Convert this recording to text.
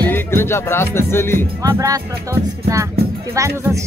Grande abraço, né, Sueli? Um abraço para todos que vai nos assistir.